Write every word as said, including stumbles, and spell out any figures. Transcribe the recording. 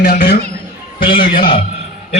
అందరూ పిల్లలు ఎలా?